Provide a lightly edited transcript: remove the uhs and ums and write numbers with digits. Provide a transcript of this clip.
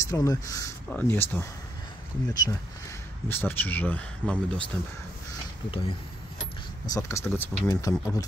Strony. A nie jest to konieczne. Wystarczy, że mamy dostęp tutaj. Nasadka, z tego co pamiętam, albo